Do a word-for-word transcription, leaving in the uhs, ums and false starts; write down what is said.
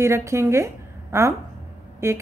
रखेंगे। अब एक।